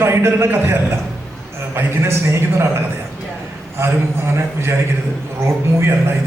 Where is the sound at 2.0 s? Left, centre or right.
Right.